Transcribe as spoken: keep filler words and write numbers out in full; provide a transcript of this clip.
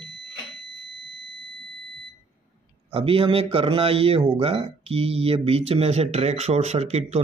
अभी हमें करना ये होगा कि ये बीच में से track short circuit तो।